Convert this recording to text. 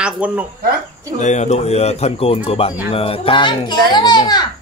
Đây là đội thần cồn của bản Cang.